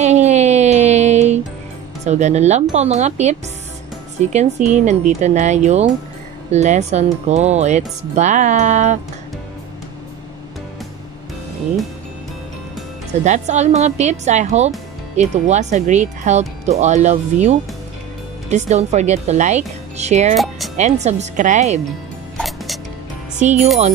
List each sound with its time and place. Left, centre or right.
0.0 s music: right
2.0 s speech: right
13.2 s speech: right
20.3 s speech: centre
20.7 s speech: right
23.4 s speech: right